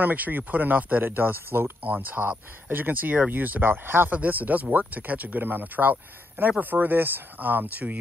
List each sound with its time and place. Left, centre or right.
0.0 s speech: right
1.8 s speech: right
3.6 s speech: right
4.1 s speech: right